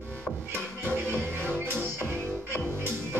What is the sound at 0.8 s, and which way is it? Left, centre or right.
Music, right.